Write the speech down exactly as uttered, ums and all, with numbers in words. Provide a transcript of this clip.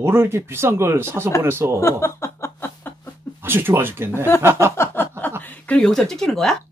뭐를 이렇게 비싼 걸 사서 보냈어. 아주 좋아 죽겠네. 그럼 여기서 찍히는 거야?